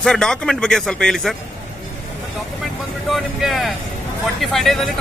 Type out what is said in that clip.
Sir, document ಬಗ್ಗೆ ಸ್ವಲ್ಪ ಹೇಳಿ ಸರ್. ಡಾಕ್ಯುಮೆಂಟ್ ಬಂದ್ಬಿಟ್ಟು ನಿಮಗೆ 45 ಡೇಸ್ ಅಲ್ಲಿ.